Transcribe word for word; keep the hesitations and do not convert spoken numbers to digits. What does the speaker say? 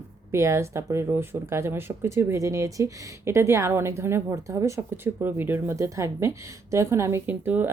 পেঁয়াজ, তারপরে রসুন, কাঁচামরিচ সব কিছুই ভেজে নিয়েছি। এটা দিয়ে আরও অনেক ধরনের ভর্তা হবে, সব কিছু পুরো ভিডিওর মধ্যে থাকবে। তো এখন আমি কিন্তু।